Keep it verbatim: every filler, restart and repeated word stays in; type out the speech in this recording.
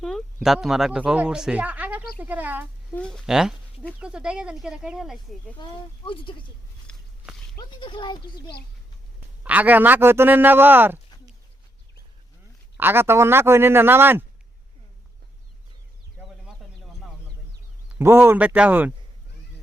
দাঁত মারা একটা কব পড়ছে। আগা কাছে কেরা? হ্যাঁ, দুধ কচু ডাইগা জানি কেরা কাইড়া লাইছে। ওই জুতো কাছে ওই জুতো খেলাই কিছু দে। আগে না কই তো নেন না আবার, আগা তখন না কই নেন না, নামান বহুন বাইতা হুন।